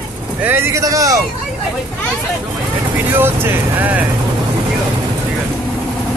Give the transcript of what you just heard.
এইদিকে তাকাও, ভিডিও হচ্ছে। হ্যাঁ, ভিডিও, ঠিক আছে।